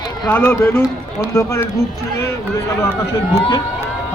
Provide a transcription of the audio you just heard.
কালো বেলুন অন্ধকারের বুক চিরে উড়ে গেল আকাশের বুকে।